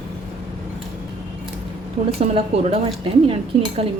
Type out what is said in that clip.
थोडंसं मला कोरडं वाटतंय, मी आणखीन एका लिंबाचा.